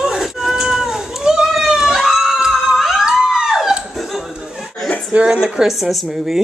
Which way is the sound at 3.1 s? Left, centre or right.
Centre.